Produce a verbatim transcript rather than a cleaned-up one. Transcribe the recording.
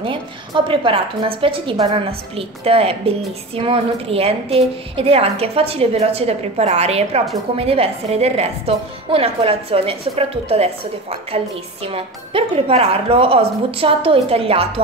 Ho preparato una specie di banana split, è bellissimo, nutriente ed è anche facile e veloce da preparare, proprio come deve essere del resto una colazione, soprattutto adesso che fa caldissimo. Per prepararlo ho sbucciato e tagliato.